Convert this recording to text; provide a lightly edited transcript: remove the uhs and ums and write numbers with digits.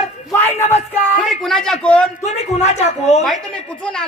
बाई नमस्कार. तुम्ही कुणाच्या कोण? तुम्ही कुणाच्या कोण? बाई, तुम्ही कुठून?